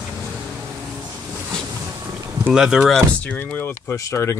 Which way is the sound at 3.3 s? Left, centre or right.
Left.